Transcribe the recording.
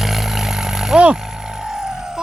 โอ้